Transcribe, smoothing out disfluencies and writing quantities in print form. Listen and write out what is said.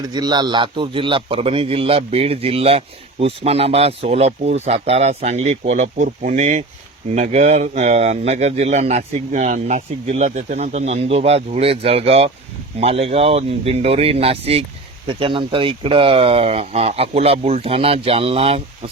जिल्हा, लातूर जिल्हा, परभणी जिल्हा, बीड जिल्हा, उस्मानाबाद, सोलापूर, सातारा, सांगली, कोल्हापूर, पुणे, नगर जिल्हा, नाशिक जिल्हा, त्याच्यानंतर नंदुरबार, धुळे, जळगाव, मालेगाव, दिंडोरी, नाशिक, त्याच्यानंतर इकडं अकोला, बुलढाणा, जालना.